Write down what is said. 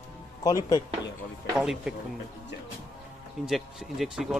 Kolibek. Iya, kolibek. Kolibek. Injeksi.